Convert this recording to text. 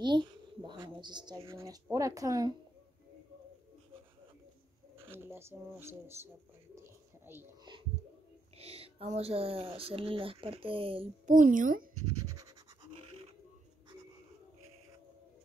Y bajamos estas líneas por acá. Y le hacemos esa parte ahí. Vamos a hacerle la parte del puño.